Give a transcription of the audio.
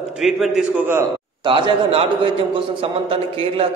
Treatment తీసుకోగా తాజాగా నాటు వైద్యం కోసం సమంతాన్ని కేరళ.